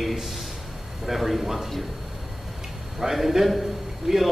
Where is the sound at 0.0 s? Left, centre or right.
Centre.